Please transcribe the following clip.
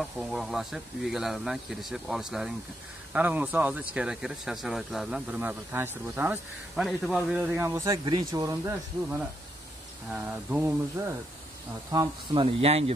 Qo'ng'iroqlashib, uy egalari bilan kelishib olishlari mumkin. Qani bo'lmasa hozir ichkariga kirib shart-sharoitlar bilan birma-bir tanishtirib o'tamiz. Mana e'tibor beradigan bo'lsak, birinchi o'rinda ushbu mana domimizni tom qismini yangi.